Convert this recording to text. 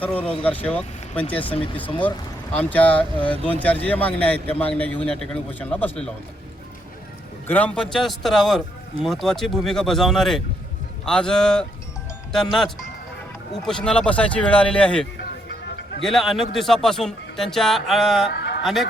सर्व रोजगार सेवक पंचायत समितीसमोर आमच्या दोन चार जे मागण्या आहेत त्या मागण्या घेऊन या ठिकाणी उपोषणाला बसलेलो होतो. ग्रामपंचायत स्तरावर महत्त्वाची भूमिका बजावणारे आज त्यांनाच उपोषणाला बसायची वेळ आलेली आहे. गेल्या अनेक दिवसापासून त्यांच्या अनेक.